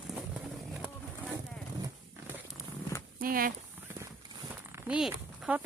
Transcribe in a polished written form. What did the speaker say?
นี่ไง นี่เขา